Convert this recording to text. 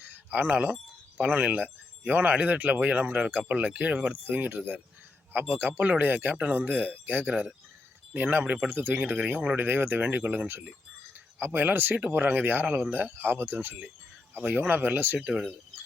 ஆனாலும் பலன் இல்லை. யோனா அடித்தட்டில் போய் என்ன பண்ணுறாரு, கப்பலில் கீழே படுத்து தூங்கிட்டு இருக்காரு. அப்போ கப்பலுடைய கேப்டன் வந்து கேட்குறாரு, நீ என்ன அப்படி படுத்து தூங்கிட்டு இருக்கிறீங்க, உங்களுடைய தெய்வத்தை வேண்டிக் கொள்ளுங்கன்னு சொல்லி. அப்போ எல்லோரும் சீட்டு போடுறாங்க, இது யாரால் வந்த ஆபத்துன்னு சொல்லி. அப்போ யோனா பேரில் சீட்டு விழுது.